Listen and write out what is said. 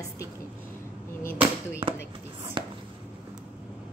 Sticky. You need to do it like this.